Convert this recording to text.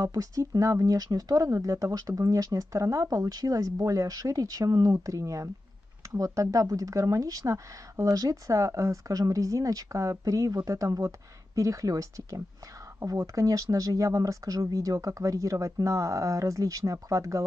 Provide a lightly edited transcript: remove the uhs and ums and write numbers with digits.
Пустить на внешнюю сторону, для того, чтобы внешняя сторона получилась более шире, чем внутренняя. Вот тогда будет гармонично ложиться, скажем, резиночка при вот этом вот перехлестике. Вот, конечно же, я вам расскажу в видео, как варьировать на различный обхват головы.